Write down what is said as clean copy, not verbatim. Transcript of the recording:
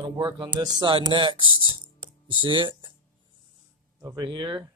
Gonna work on this side next. You see it? Over here.